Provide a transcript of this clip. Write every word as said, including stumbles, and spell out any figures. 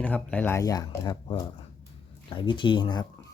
นะครับหลาย ๆ อย่างนะครับก็ หลายวิธีนะครับ